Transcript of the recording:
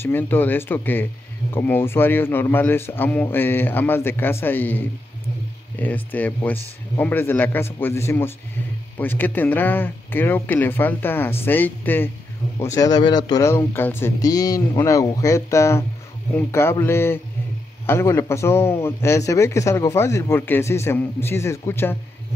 De esto que como usuarios normales, amas de casa y pues hombres de la casa, pues decimos, pues ¿qué tendrá? Creo que le falta aceite, o sea, de haber atorado un calcetín, una agujeta, un cable, algo le pasó. Se ve que es algo fácil porque sí se escucha.